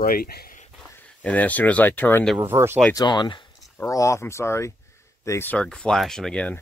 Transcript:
Right. And then as soon as I turn the reverse lights on, or off, I'm sorry, they start flashing again.